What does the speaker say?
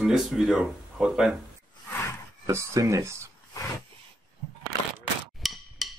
Zum nächsten Video. Haut rein. Bis demnächst.